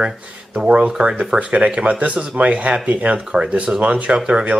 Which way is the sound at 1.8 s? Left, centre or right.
Right.